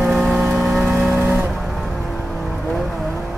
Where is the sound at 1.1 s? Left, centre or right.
Right.